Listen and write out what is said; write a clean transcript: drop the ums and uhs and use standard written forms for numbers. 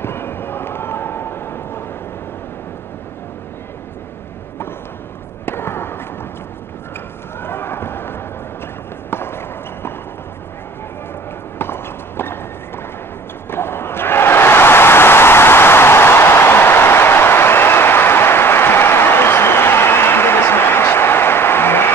This match.